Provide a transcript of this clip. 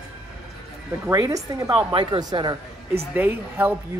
The greatest thing about Microcenter is they help you